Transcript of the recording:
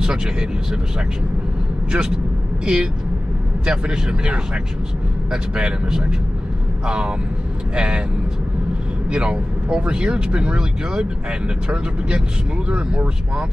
Such a hideous intersection. Just in definition of intersections, that's a bad intersection. And, you know, over here it's been really good, and the turns have been getting smoother and more responsive.